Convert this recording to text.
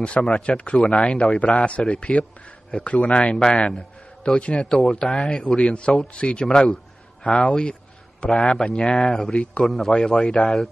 សម្រេចចិត្តខ្លួនឯងដោយប្រើសេរីភាពខ្លួនឯងបាន។ ដូច្នេះទល់តែរៀនសូត្រស៊ីជម្រៅ ហើយប្រើបញ្ញារិះគន់អ្វីៗដែល